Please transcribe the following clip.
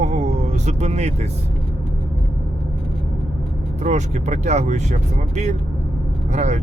Зупинитись, трошки протягуючи автомобіль, граючи.